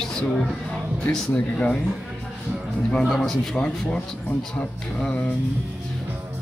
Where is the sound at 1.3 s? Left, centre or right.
Centre.